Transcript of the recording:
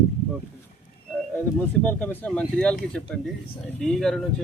Okay, అది municipal commissioner మంచిర్యాలకి చెప్పండి. DE గారి నుంచి.